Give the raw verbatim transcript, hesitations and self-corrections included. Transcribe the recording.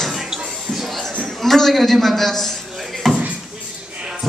I'm really gonna do my best.